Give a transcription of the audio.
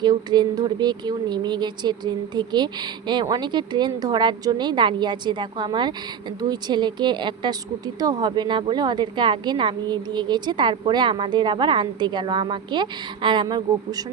কেউ ট্রেন ধরবে, কেউ নেমে গেছে ট্রেন থেকে। অনেকে ট্রেন ধরার জন্যেই দাঁড়িয়ে আছে। দেখো আমার দুই ছেলেকে একটা স্কুটি তো হবে না বলে ওদেরকে আগে নামিয়ে দিয়ে গেছে, তারপরে আমাদের আবার আনতে গেল, আমাকে আর আমার গোপুসোনা।